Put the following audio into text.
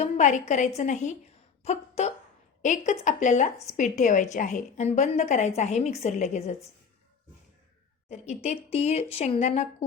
एकदम बारीक करायचं नाही, फक्त एकच आपल्याला स्पीड ठेवायची आहे आणि बंद करायचं आहे मिक्सर लगेचच. तर इथे तीळ, शेंगदाणा.